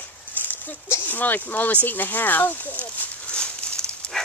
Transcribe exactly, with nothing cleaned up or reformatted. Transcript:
More like almost eight and a half. Oh, good.